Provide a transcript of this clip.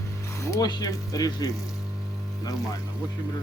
8 режимов. Нормально. 8 режимов.